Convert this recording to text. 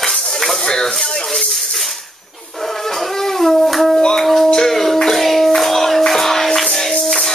But fair. 1, 2, 3, 4, 5, 6.